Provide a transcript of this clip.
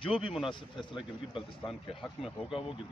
जो भी मुनासिब फैसला गिलगित बल्तिस्तान के हक में होगा वो।